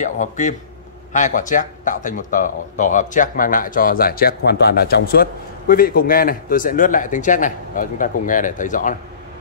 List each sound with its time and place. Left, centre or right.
0.0 s speech: left